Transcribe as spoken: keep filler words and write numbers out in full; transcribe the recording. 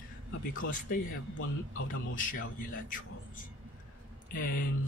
Uh, because they have one outermost shell electrons. And